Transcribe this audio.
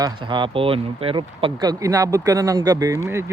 Sa hapon. Pero pagka inabot ka na ng gabi, medyo